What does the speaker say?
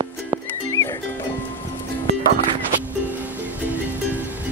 There you go, buddy.